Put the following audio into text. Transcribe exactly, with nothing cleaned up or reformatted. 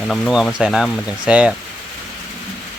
น้ำนัวมันใส่น้ำมันจังแซ่บ.